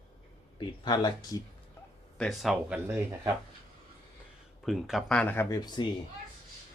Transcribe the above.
ติดภารกิจแต่เช้ากันเลยนะครับ เพึ่งกลับมานะครับ FC.